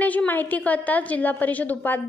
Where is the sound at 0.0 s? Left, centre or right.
Left.